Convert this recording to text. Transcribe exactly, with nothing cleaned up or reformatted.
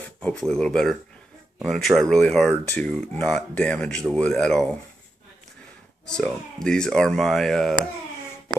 Hopefully a little better. I'm gonna try really hard to not damage the wood at all. So these are my uh,